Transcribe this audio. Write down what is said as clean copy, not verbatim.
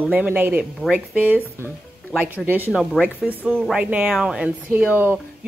Eliminated breakfast, like traditional breakfast food right now until,